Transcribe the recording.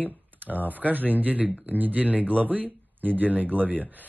В каждой недельной главе.